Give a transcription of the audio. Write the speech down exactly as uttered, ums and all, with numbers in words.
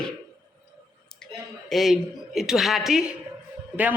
এই একটু হাঁটি, ব্যায়াম।